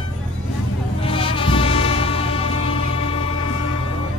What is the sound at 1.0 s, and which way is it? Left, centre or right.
Music, centre.